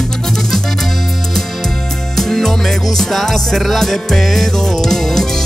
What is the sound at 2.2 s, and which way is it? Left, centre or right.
Music, centre.